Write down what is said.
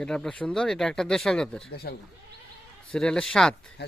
এটা আপনার সুন্দর, এটা একটা দেশাল জাতের। দেশাল। সিরিয়ালের 7। হ্যাঁ।